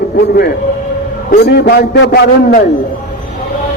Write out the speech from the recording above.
পূর্বে উনি ভাঙতে পারেন নাই।